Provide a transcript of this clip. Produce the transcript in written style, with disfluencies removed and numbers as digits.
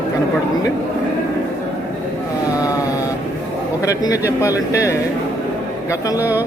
కనపడుతుంది. ఒక రకంగా చెప్పాలంటే గతంలో